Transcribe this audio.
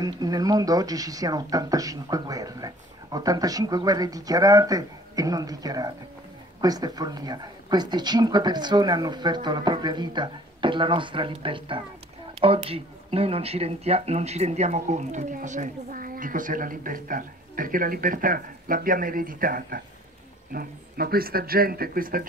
Nel mondo oggi ci siano 85 guerre, 85 guerre dichiarate e non dichiarate. Questa è follia. Queste 5 persone hanno offerto la propria vita per la nostra libertà. Oggi noi non ci rendiamo conto di cos'è la libertà, perché la libertà l'abbiamo ereditata, no? Ma questa gente.